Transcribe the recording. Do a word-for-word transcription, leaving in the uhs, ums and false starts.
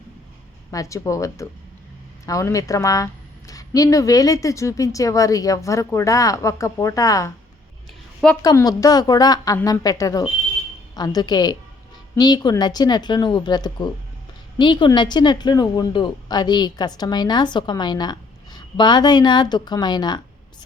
మర్చిపోవద్దు. అవును మిత్రమా, నిన్ను వేలెత్తి చూపించేవారు ఎవ్వరు కూడా ఒక్క పూట ఒక్క ముద్ద కూడా అన్నం పెట్టరు. అందుకే నీకు నచ్చినట్లు నువ్వు బ్రతుకు, నీకు నచ్చినట్లు నువ్వు ఉండు. అది కష్టమైనా సుఖమైనా, బాధైనా దుఃఖమైనా.